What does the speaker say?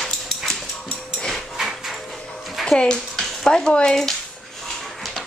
Okay, bye boys.